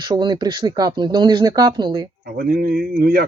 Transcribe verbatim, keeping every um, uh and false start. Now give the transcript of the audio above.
Що вони прийшли капнуть. Ну вони ж не капнули. А вони не- ну як?